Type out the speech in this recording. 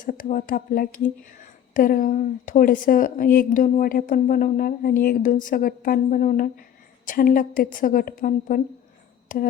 तवा तापला की तर थोडंसं एक दोन वड्या पण बनवणार आणि एक दोन सगट पान बनवणार. छान लागते सगट पान पण. तर.